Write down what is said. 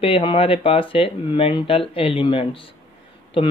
पे हमारे पास है मेंटल एलिमेंट्स। तो।